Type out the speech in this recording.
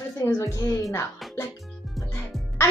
Everything is okay now. Like, what the heck?